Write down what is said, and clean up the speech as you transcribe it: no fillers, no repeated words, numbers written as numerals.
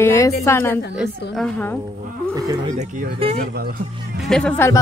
Es San Antonio. Ajá. Oh, es que no soy de aquí, yo soy de San Salvador. De San Salvador.